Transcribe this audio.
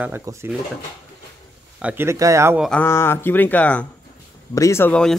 La cocinita. Aquí le cae agua. Ah, aquí brinca brisas, va, doña.